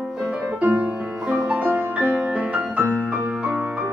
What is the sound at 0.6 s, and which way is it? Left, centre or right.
Music, right.